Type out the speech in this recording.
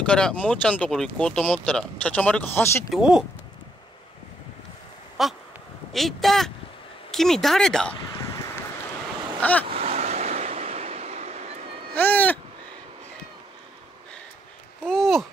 からもーちゃんのところ行こうと思ったら、ちゃちゃまるが走って、おお、あ、いた。君誰だ。あ、うん、おお。